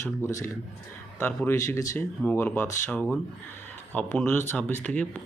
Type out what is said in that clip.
করেছিলেন। তারপরে এসে গেছে মোগল বাদশাহগণ 1526 থেকে।